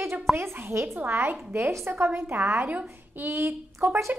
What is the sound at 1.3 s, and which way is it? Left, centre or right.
Speech, right.